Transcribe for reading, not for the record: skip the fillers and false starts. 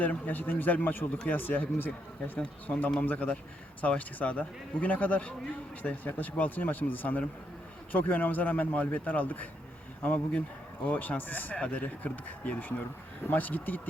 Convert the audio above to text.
Ederim. Gerçekten güzel bir maç oldu kıyasıya. Hepimiz gerçekten son damlamıza kadar savaştık sahada. Bugüne kadar işte yaklaşık bu 6. maçımızdı sanırım. Çok iyi oynamamıza rağmen mağlubiyetler aldık. Ama bugün o şanssız kaderi kırdık diye düşünüyorum. Maç gitti gitti.